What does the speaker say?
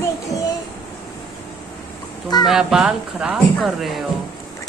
देखिए, तुम मेरा बाल खराब कर रहे हो।